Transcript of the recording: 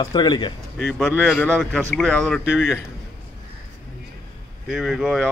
ಅಸ್ತ್ರಗಳಿಗೆ. ಈಗ ಬರಲಿ, ಅದೆಲ್ಲ ಕರ್ಸ್ಬಿಡಿ ಯಾವ್ದಾದ್ರು ಟಿವಿಗೋ.